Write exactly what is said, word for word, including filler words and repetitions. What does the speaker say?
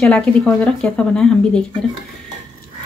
चला के दिखाओ ज़रा कैसा बना है, हम भी देखें ज़रा।